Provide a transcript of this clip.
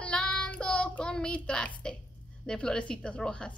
Hablando con mi traste de florecitas rojas.